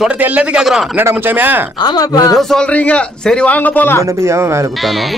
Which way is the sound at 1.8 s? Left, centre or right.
Left.